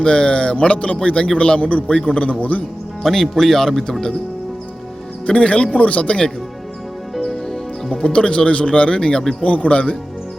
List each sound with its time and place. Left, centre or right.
0.0 s a man's voice: left
3.0 s speech: centre
5.2 s speech: left
7.9 s a man's voice: left
9.4 s speech: left